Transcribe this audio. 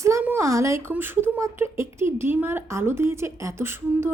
আসসালামু আলাইকুম। শুধুমাত্র একটি ডিম আর আলু দিয়ে যে এত সুন্দর।